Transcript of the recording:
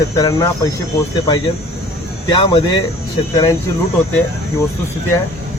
शेतकऱ्यांना पैसे पोहोचले पाहिजेत. त्यामध्ये शेतकऱ्यांची लूट होते, ही वस्तुस्थिती आहे.